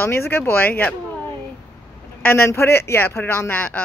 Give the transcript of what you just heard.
Him he's a good boy. Yep. Boy. And then put it on that.